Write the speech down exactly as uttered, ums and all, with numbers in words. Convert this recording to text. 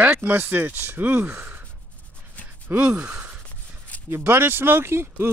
Back message. Ooh. Ooh. Your butter smoky? Ooh.